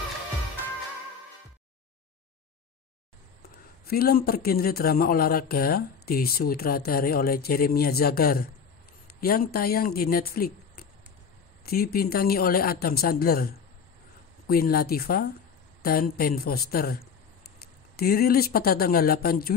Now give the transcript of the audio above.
Film bergenre drama olahraga disutradarai oleh Jeremiah Zagar yang tayang di Netflix, dibintangi oleh Adam Sandler, Queen Latifah, dan Ben Foster. Dirilis pada tanggal 8 Juni.